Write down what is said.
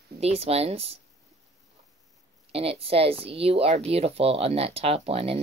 These ones. And it says, "You are beautiful" on that top one. And